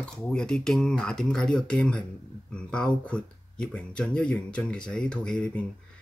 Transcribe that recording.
好有啲驚訝，點解呢個 game 係唔包括葉榮俊？因為葉榮俊其實喺呢套戲裏邊。